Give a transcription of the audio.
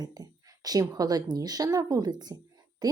Чим холодніше на вулиці, тим